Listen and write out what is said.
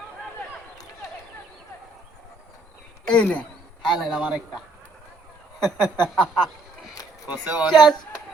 এই নে, খাই লাইলাম আরেকটা। শেষ।